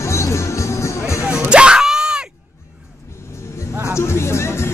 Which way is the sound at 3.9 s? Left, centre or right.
Left.